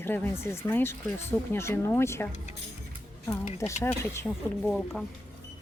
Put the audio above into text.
Гривень зі знижкою, сукня жіноча, дешевше, ніж футболка.